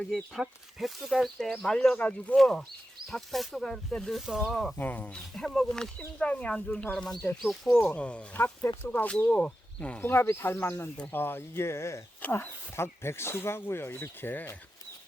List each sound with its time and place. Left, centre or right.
0.0 s speech: centre
1.6 s speech: centre
2.3 s speech: centre
4.3 s speech: centre
4.8 s speech: left
5.4 s speech: centre
6.9 s speech: centre
7.9 s speech: centre
10.0 s speech: left